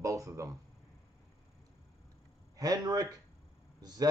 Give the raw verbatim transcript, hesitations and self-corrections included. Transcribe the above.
Both of them. Henrik.